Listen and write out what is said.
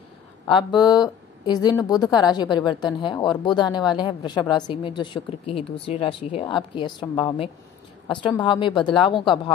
अब इस दिन बुध का राशि परिवर्तन है और बुध आने वाले हैं वृषभ राशि में, जो शुक्र की ही दूसरी राशि है, आपकी अष्टम भाव में। अष्टम भाव में बदलावों का भाव।